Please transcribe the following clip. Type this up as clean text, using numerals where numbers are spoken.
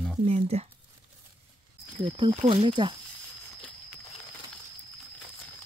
เนาะ แม่นจ้ะ เกิดเทิงโพนเลยจ้ะ